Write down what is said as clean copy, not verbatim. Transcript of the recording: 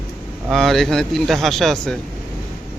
আর এখানে তিনটা হাঁসা আছে।